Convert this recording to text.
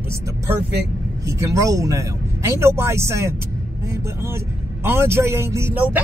Was the perfect, he can roll now. Ain't nobody saying, man, but Andre ain't leading no.